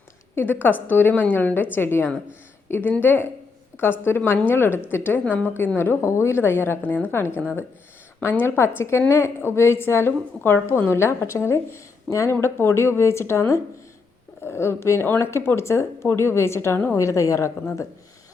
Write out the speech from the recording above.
ഇത് കസ്തൂരി മഞ്ഞളിന്റെ ചെടിയാണ്. ഇതിന്റെ കസ്തൂരി മഞ്ഞളെടുത്തിട്ട് നമുക്കിന്നൊരു ഓയിൽ തയ്യാറാക്കുന്നതാണ് കാണിക്കുന്നത്. മഞ്ഞൾ പച്ചയ്ക്ക് തന്നെ ഉപയോഗിച്ചാലും കുഴപ്പമൊന്നുമില്ല. പക്ഷേങ്കിൽ ഞാനിവിടെ പൊടി ഉപയോഗിച്ചിട്ടാണ്, പിന്നെ ഉണക്കി പൊടിച്ച പൊടി ഉപയോഗിച്ചിട്ടാണ് ഓയിൽ തയ്യാറാക്കുന്നത്.